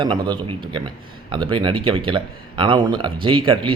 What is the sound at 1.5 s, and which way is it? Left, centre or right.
Speech, right.